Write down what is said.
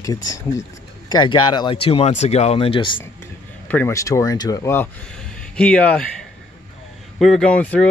Guy got it like 2 months ago and then just pretty much tore into it. Well, we were going through.